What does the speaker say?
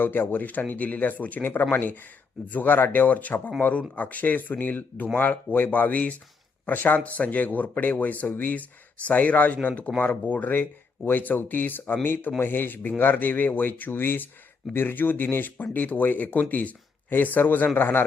होत्या. वरिष्ठांनी दिलेल्या सूचनेप्रमाणे जुगार अड्ड्यावर छापा मारून अक्षय सुनील धुमाळ वय 22, प्रशांत संजय घोरपडे वय 26, साईराज नंदकुमार बोडरे वय 34, अमित महेश भिंगारदेवे वय 24, बिरजू दिनेश पंडित वय 29 हे सर्वजण राहणार.